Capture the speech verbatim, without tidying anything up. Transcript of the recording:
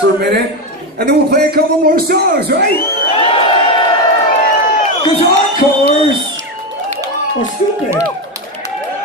For a minute, and then we'll play a couple more songs, right? Because encores are stupid.